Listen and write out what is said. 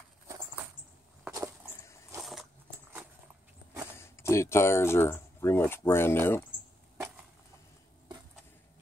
The tires are pretty much brand new.